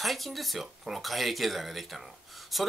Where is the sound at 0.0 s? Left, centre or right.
Centre.